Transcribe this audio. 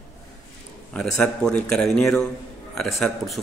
A rezar por el carabinero, a rezar por su